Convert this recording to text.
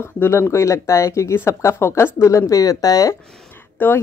दुल्हन को ही लगता है, क्योंकि सबका फोकस दुल्हन पे ही रहता है। तो।